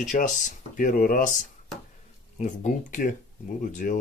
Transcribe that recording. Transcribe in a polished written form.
Сейчас первый раз в губке буду делать.